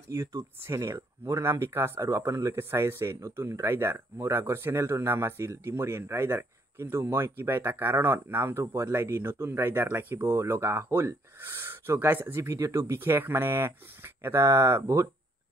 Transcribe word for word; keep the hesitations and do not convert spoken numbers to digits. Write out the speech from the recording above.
YouTube channel. মোৰ নাম বিকাশ আৰু আপোনালোকে চাই আছে নতুন ৰাইডাৰ। মোৰ আগৰ চেনেলটোৰ নাম আছিল ডিমৰিয়ান ৰাইডাৰ, কিন্তু মই কিবা এটা কাৰণত নামটো বদলাই দি নতুন ৰাইডাৰ ৰাখিব লগা হ'ল। চ' গাইজ, আজি ভিডিঅ'টো বিশেষ, মানে এটা বহুত।